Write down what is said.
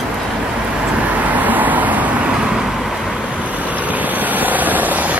(no speech)